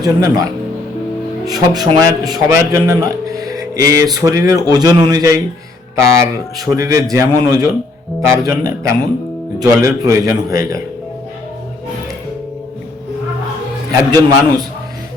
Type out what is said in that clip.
জন্য নয়, সব সময় সবার জন্য নয়। এ শরীরের ওজন অনুযায়ী, তার শরীরের যেমন ওজন তার জন্যে তেমন জলের প্রয়োজন হয়ে যায়। একজন মানুষ